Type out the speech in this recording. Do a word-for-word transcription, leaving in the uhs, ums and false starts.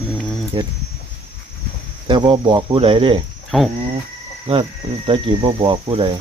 ม เฮ็ดแต่บ่บอกผู้ใดเด้ เอ้า น่าตะกี้บ่บอกผู้ใด